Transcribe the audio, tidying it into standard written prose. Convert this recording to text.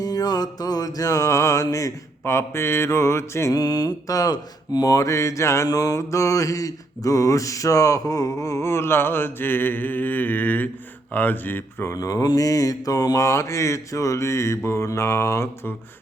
নিয়ত জানে, পাপের চিন্তা মরে যেন দহি দুঃসহ লাজে। আজি প্রণমি তোমারে চলিব নাথ।